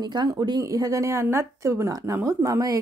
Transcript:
නිකන් උඩින් ඉහගෙන යන්නත් තිබුණා. නමුත් මම.